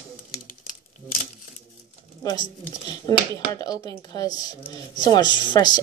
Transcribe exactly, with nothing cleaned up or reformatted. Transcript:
It might be hard to open because so much fresh.